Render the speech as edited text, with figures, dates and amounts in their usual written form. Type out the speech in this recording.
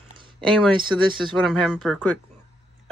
Anyway, so this is what I'm having for a quick